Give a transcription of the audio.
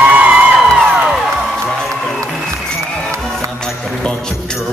Right there, sound like a bunch of girls.